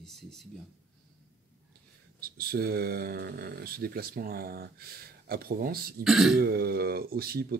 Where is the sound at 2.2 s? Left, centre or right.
Right.